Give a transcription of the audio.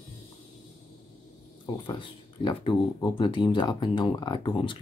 Oh, first you'll have to open the Themes app and now add to home screen.